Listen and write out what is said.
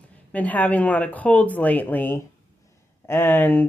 Been having a lot of colds lately, and